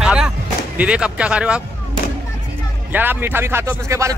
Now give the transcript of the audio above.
आप विवेक अब क्या खा रहे हो आप? यार आप मीठा भी खाते हो, फिर उसके बाद।